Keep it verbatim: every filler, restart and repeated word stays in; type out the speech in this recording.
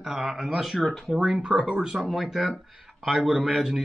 Uh, unless you're a touring pro or something like that, I would imagine these.